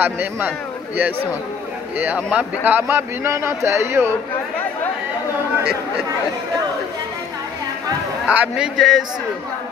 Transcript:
Àmín mà, yes ma. Àmọ́ bínú náà tẹ̀ yí o. Àmín Jésù.